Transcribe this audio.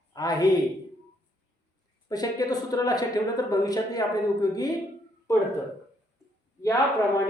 आहे. पण शक्यतो सूत्र लक्षात ठेवलं तर भविष्यातही आपल्याला उपयोगी पडतं. याप्रमाणे.